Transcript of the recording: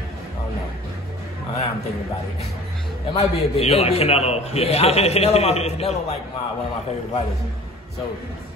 I don't know. I'm thinking about it. It might be a big. You're like Canelo. Yeah, Canelo like one of my favorite fighters. So.